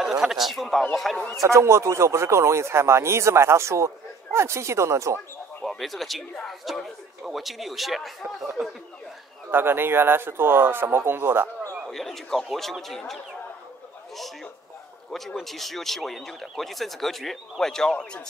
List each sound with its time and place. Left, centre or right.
0.0 s speech: centre
1.4 s speech: right
5.6 s speech: centre
9.5 s speech: right
11.9 s speech: centre